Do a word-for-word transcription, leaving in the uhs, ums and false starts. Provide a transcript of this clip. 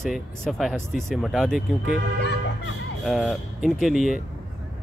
से सफ़ा हस्ती से मिटा दे, क्योंकि इनके लिए।